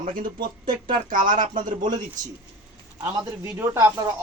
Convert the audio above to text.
আমরা কিন্তু প্রত্যেকটার কালার আপনাদের বলে দিচ্ছি। আমাদের ভিডিওটা আপনারা।